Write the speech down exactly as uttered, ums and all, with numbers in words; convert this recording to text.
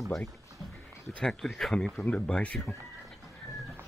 Bike. It's actually coming from the bicycle.